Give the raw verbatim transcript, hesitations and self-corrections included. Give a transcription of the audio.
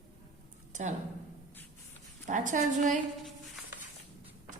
ચાલો, પાછળ જોઈ.